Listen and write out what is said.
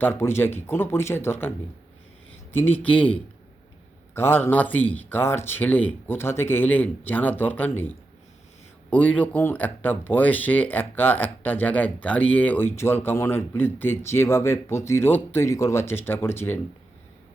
তার পরিচয় কী? কোনো পরিচয়ের দরকার নেই। তিনি কে, কার নাতি, কার ছেলে, কোথা থেকে এলেন জানার দরকার নেই। ওই রকম একটা বয়সে একা একটা জায়গায় দাঁড়িয়ে ওই জল কামানোর বিরুদ্ধে যেভাবে প্রতিরোধ তৈরি করবার চেষ্টা করেছিলেন।